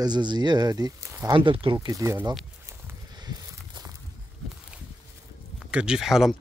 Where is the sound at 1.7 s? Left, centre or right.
Right.